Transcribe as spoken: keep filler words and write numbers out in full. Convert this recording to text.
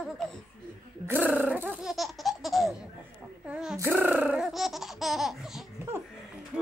Grrr. Grrr.